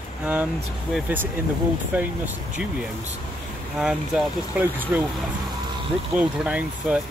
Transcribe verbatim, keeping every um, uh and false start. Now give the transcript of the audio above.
And we're visiting the world famous Julio's. And uh, this bloke is real world renowned for